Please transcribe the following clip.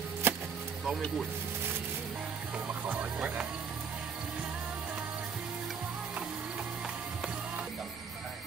เราไม่พูด โทรมาขอได้